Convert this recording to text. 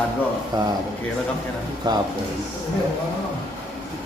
ก็ ครับ โอเคแล้วครับแค่นั้น ครับผม